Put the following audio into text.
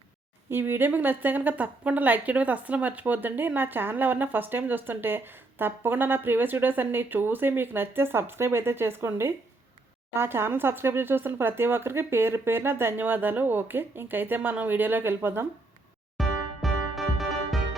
ఈ వీడియో మీకు నచ్చితే కనుక తప్పకుండా లైక్ చేయడం అయితే అస్సలు మర్చిపోవద్దండి. నా ఛానల్ ఎవరైనా ఫస్ట్ టైం చూస్తుంటే తప్పకుండా నా ప్రీవియస్ వీడియోస్ అన్నీ చూసి మీకు నచ్చితే సబ్స్క్రైబ్ అయితే చేసుకోండి. నా ఛానల్ సబ్స్క్రైబ్ చేసి చూస్తున్న ప్రతి ఒక్కరికి పేరు పేరున ధన్యవాదాలు. ఓకే, ఇంకైతే మనం వీడియోలోకి వెళ్ళిపోదాం.